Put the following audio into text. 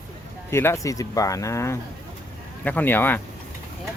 ทีละ40 บาทนะ แล้วข้าวเหนียวอ่ะ